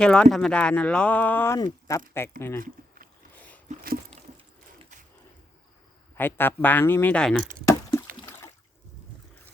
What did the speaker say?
ช่ร้อนธรรมดานะร้อนตับแตกเลยนะ ไผตับบางนี่ไม่ได้นะ